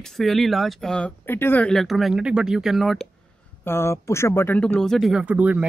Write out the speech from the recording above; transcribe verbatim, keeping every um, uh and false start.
It's fairly large. Uh, it is electromagnetic, but you cannot uh, push a button to close it. You have to do it manually.